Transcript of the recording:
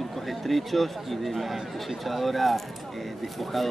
Surcos estrechos y de la cosechadora despojado.